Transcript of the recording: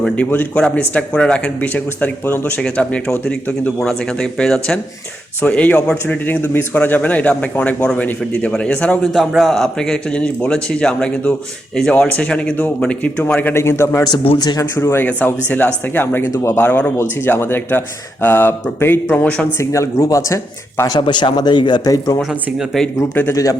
Deposit করে আপনি Starc করে রাখেন 20-21 তারিখ পর্যন্ত, সেক্ষেত্রে আপনি একটা অতিরিক্ত কিন্তু বোনাস এখান থেকে পেয়ে যাচ্ছেন। সো এই অপরচুনিটি কিন্তু মিস করা যাবে না, এটা আপনাকে অনেক বড় বেনিফিট দিতে পারে। এছাড়াও কিন্তু আমরা আপনাকে একটা জিনিস বলেছি যে আমরা কিন্তু এই যে অল সেশনে কিন্তু মানে ক্রিপ্টো মার্কেটে কিন্তু আপনার হচ্ছে বুল সেশন শুরু হয়ে গেছে অফিসিয়ালি আজ থেকে। আমরা কিন্তু বারবারও বলছি যে আমাদের একটা paid promotion signal group আছে, পাশাপাশি আমাদের এই paid promotion signal paid গ্রুপটাতে যদি আপনি